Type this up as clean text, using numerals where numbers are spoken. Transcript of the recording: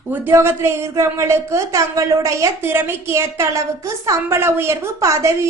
உத்தியோகத்துல இருக்கிறவங்களுக்கு தங்களுடைய திறமைக்கு ஏற்ற அளவுக்கு சம்பள உயர்வு, பதவி